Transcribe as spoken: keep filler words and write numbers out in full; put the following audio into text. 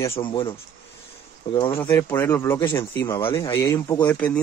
Ya son buenos. Lo que vamos a hacer es poner los bloques encima, ¿vale? Ahí hay un poco de pendiente.